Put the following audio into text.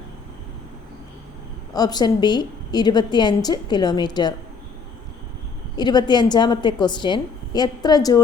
Option B, 25 kilometre. 25-ാമത്തെ question, എത്ര ജോഡി